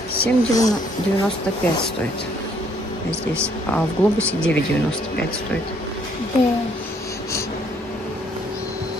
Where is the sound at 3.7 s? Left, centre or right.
Centre.